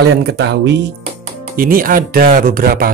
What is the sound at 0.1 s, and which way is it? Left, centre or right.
Speech, right.